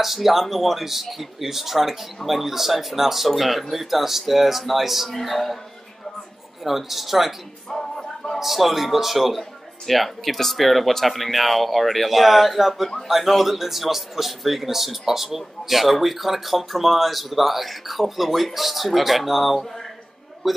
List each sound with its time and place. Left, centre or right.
0.0 s speech: centre
6.6 s speech: centre
7.7 s music: centre
8.4 s a woman's voice: centre